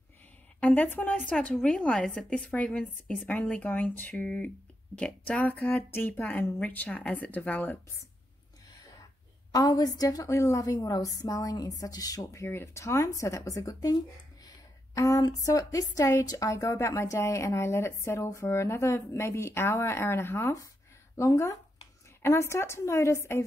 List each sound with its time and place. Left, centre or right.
0.6 s a woman's voice: left
9.5 s a woman's voice: left
12.4 s a woman's voice: left